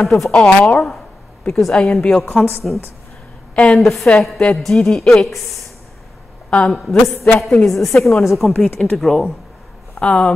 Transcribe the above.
Of r, because a and b are constant, and the fact that ddx, that thing is, the second one is a complete integral.